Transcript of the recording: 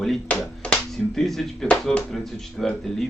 Ліття, 7534 літо.